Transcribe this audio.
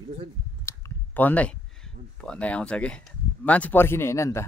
पवन दाइ आउँछ कि? मान्छे पर्खिने होइन नि त।